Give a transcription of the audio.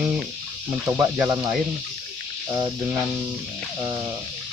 Mencoba jalan lain dengan.